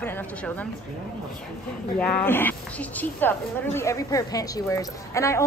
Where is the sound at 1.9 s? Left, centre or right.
Centre.